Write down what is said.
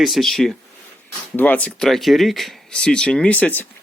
2023 рік, січень місяць.